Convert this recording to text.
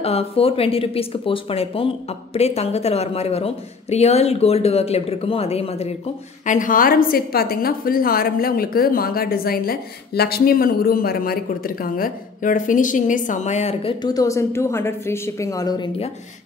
420 ருபீஸ்க்கு போஸ்ட் பண்ணியிருப்போம். அப்படியே தங்கத்தில் வர மாதிரி வரும். ரியல் கோல்டு ஒர்க்கில் எப்படி இருக்குமோ அதே மாதிரி இருக்கும். அண்ட் ஹாரம் செட் பார்த்தீங்கன்னா ஃபுல் ஹாரமில் உங்களுக்கு மாங்காய் டிசைனில் லக்ஷ்மி அம்மன் உருவம் வர மாதிரி கொடுத்துருக்காங்க. இதோட ஃபினிஷிங்குமே செம்மையாக இருக்குது. 2200 free shipping all over India.